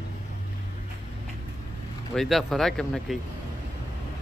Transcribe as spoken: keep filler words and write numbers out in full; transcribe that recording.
وایي دا خوراک هم نه کوي.